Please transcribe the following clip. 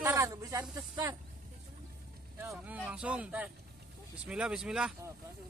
Tar, bisa tar. Langsung. Bismillah, bismillah.